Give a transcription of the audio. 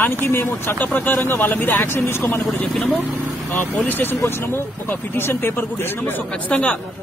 దానికి మేము చట్ట ప్రకారంగా వాళ్ళ మీద యాక్షన్ తీసుకోమని కూడా చెప్పినాము. పోలీస్ స్టేషన్ కు వచ్చినాము, ఒక పిటిషన్ పేపర్ కూడా ఇచ్చినాము. సో ఖచ్చితంగా.